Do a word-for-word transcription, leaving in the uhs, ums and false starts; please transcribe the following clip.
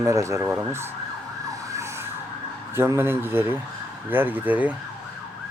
Rezervuarımız. Gömmenin gideri, yer gideri.